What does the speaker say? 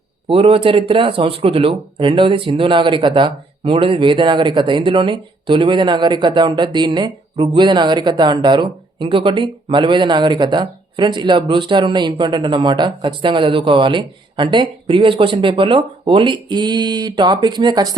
పూర్వ చరిత్ర సంస్కృతులు, రెండవది సింధు నాగరికత, మూడోది వేద నాగరికత. ఇందులోని తొలి వేద నాగరికత ఉంటుంది, దీన్నే ఋగ్వేద నాగరికత అంటారు. ఇంకొకటి మలివేద నాగరికత. ఫ్రెండ్స్, ఇలా బ్లూ స్టార్ ఉన్న ఇంపార్టెంట్ అన్నమాట, ఖచ్చితంగా చదువుకోవాలి. అంటే ప్రీవియస్ క్వశ్చన్ పేపర్లో ఓన్లీ ఈ టాపిక్స్ మీద ఖచ్చితంగా.